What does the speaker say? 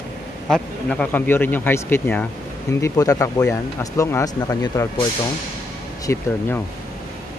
At nakakambyo rin yung high speed niya, hindi po tatakbo yan as long as naka-neutral po itong shifter nyo.